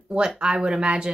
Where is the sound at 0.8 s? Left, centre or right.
Right.